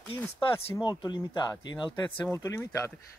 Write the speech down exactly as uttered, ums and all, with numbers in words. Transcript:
In spazi molto limitati, in altezze molto limitate,